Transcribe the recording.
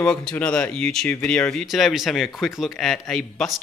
Welcome to another YouTube video review. Today we're just having a quick look at a bus